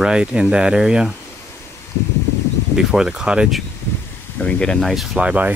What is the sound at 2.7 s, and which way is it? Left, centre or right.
Speech, centre.